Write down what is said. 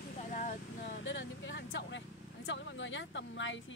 Hiện tại là đây là những cái hàng chậu này, hàng chậu cho mọi người nhé. Tầm này thì.